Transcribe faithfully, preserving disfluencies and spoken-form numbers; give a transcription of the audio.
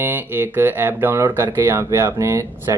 एक app download करके यहाँ पे आपने सेट।